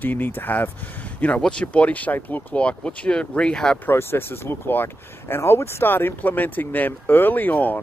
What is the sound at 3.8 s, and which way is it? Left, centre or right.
Speech, left.